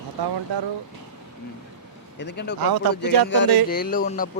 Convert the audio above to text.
పోతా ఉంటారు. ఆమె ఎందుకంటే ఒకప్పుడు తప్పు జగన్ గారు చేస్తుంది. జైల్లో ఉన్నప్పుడు.